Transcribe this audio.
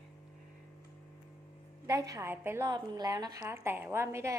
ได้ถ่ายไปรอบนึงแล้วนะคะ แต่ว่าไม่ได้